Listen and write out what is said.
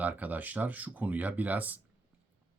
Arkadaşlar, şu konuya biraz.